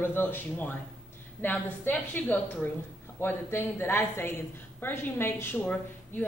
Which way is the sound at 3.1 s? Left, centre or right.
Left.